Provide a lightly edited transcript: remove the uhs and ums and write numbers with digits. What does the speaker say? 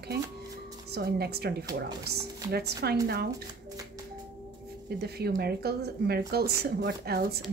Okay, so in next 24 hours, let's find out with a few miracles what else.